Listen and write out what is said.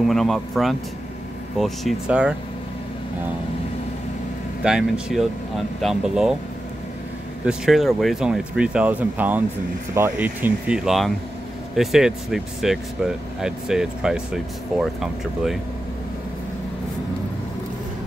Aluminum up front, both sheets are. Diamond shield on down below. This trailer weighs only 3,000 pounds and it's about 18 feet long. They say it sleeps 6, but I'd say it probably sleeps 4 comfortably.